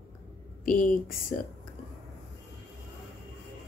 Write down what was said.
Big circle.